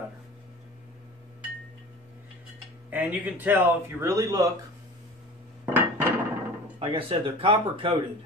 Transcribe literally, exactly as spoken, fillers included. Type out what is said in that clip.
And you can tell if you really look, like I said, they're copper coated.